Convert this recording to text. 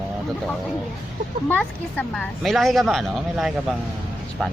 Totoo. Mask is a mask. May lahi ka ba ano? May lahi ka bang Spanish?